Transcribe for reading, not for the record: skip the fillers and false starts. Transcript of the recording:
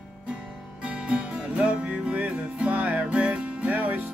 I love you with a fire red, now it's